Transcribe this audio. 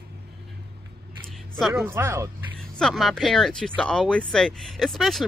Something my parents used to always say, especially